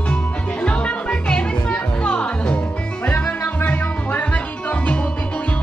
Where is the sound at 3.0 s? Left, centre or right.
Left.